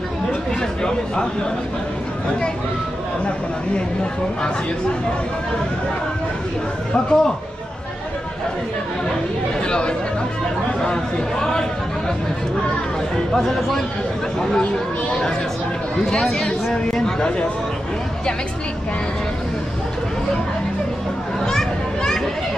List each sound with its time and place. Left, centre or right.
0.6 s a man's voice: centre
6.9 s a man's voice: centre
9.7 s a man's voice: left
13.4 s speech: centre
16.1 s speech: centre
21.5 s children playing: centre